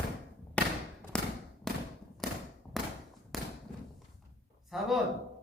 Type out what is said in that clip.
4번.